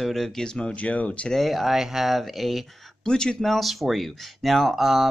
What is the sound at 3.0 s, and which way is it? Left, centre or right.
Speech, centre.